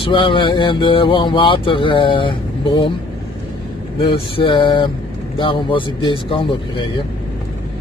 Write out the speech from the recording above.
Zwemmen in de warmwaterbron. Dus daarom was ik deze kant op gereden.